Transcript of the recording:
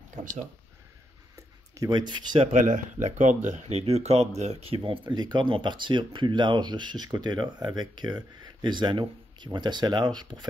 Comme ça. Qui va être fixé après la corde, les deux cordes les cordes vont partir plus larges sur ce côté-là avec les anneaux qui vont être assez larges pour